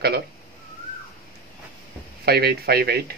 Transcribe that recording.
Colour 5858.